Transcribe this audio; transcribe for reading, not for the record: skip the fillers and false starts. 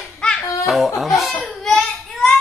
Oh, I'm.